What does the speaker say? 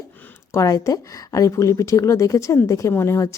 কড়াইতে। আর এই পুলি পিঠেগুলো দেখেছেন, দেখে মনে হচ্ছে।